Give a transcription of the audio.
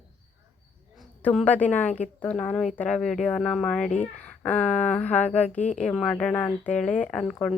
ತುಂಬ ದಿನ ಆಗಿತ್ತು ನಾನು ಈ ಥರ ವಿಡಿಯೋನ ಮಾಡಿ, ಹಾಗಾಗಿ ಮಾಡೋಣ ಅಂತೇಳಿ ಅಂದ್ಕೊಂಡು.